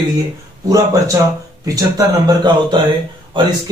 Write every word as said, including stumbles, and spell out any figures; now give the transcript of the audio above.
लिए पूरा पर्चा पिचहत्तर नंबर का होता है और इसके।